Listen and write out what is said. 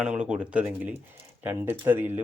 നമ്മൾ കൊടുത്തതെങ്കിൽ രണ്ടത്തെ ഇതിൽ.